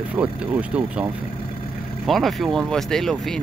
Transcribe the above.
Flott og stort samfunn. Fanafjorden var stille og fin.